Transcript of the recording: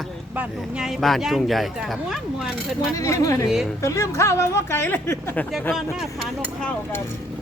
บ้านทุ่งใหญ่ บ้านทุ่งใหญ่ครับ ม่วนม่วนเพิ่นมาม่วนอีหลี แต่เรื่องข้าวว่าไกลเลย แต่ก่อนมาผานกเข้ากับ